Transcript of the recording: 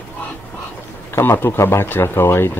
Kama tu kabati la kawaida.